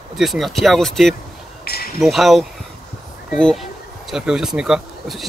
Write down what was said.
어떻겠습니까? 티아고 스팁 노하우 보고 잘 배우셨습니까?